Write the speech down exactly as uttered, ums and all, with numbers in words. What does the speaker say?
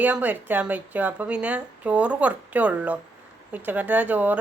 ഞാൻ പൊരിച്ചാൻ വെച്ചു. അപ്പോൾ പിന്നെ ചോറ് കുറച്ചേ ഉള്ളൂ. ഉച്ചക്കത്തെ ചോറ്.